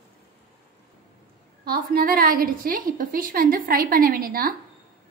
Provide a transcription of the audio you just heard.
Half an hour ஆகிடுச்சு. இப்போ fish வந்து ஃப்ரை பண்ண வேண்டியதான்.